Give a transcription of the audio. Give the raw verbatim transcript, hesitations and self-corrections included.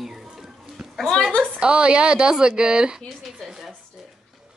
Oh, it looks Oh yeah, it does look good. He just needs to adjust it.